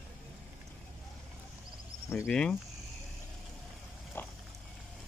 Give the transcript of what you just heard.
Muy bien.